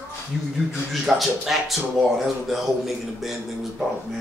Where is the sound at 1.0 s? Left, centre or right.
Centre.